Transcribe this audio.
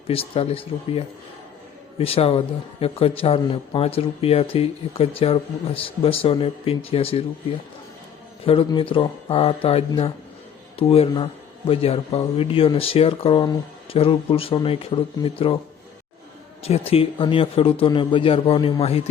45 રૂપિયા. વિસાવદર 1005 રૂપિયાથી 1285 રૂપિયા. ખેડૂત મિત્રો, આ હતા આજના તુવેરના બજાર ભાવ. વિડીયોને શેર કરવાનું જરૂર ભૂલશો નહીં ખેડૂત મિત્રો, જેથી અન્ય ખેડૂતોને બજાર ભાવની માહિતી.